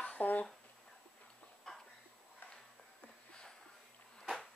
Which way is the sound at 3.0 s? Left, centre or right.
Left.